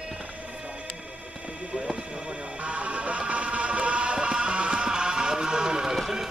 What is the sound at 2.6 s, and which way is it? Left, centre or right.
Music, right.